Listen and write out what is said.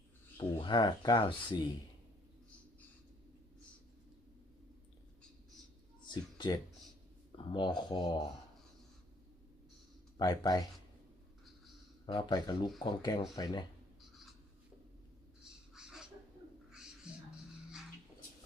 ปู่ 594 17 มค. ไป ไป เราไปกับลูกก้องแก้งไปเนี่ย